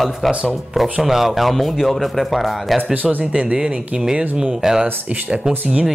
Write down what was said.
Qualificação profissional, é uma mão de obra preparada. É as pessoas entenderem que mesmo elas conseguindo